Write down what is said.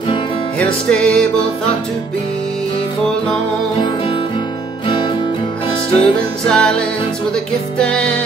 In a stable thought to be forlorn, I stood in silence with a gift and